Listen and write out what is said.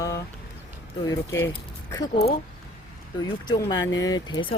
또 이렇게 크고 또 육종 마늘 대서.